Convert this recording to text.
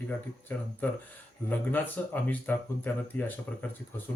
भेटीगाठीच्या नंतर लग्नाचं आमिष दाखवून त्यांना ती अशा प्रकारची फसवणूक.